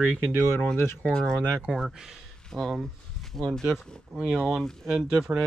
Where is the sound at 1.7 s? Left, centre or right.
Centre.